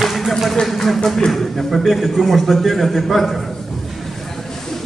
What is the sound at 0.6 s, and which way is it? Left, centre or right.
A man's voice, centre.